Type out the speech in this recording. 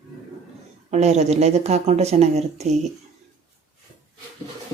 ಒಳ್ಳೆ ಇರೋದಿಲ್ಲ. ಇದಕ್ಕೆ ಹಾಕ್ಕೊಂಡ್ರೆ ಚೆನ್ನಾಗಿರುತ್ತೆ ಹೀಗೆ.